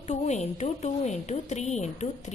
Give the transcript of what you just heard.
2 into 2 into 3 into 3.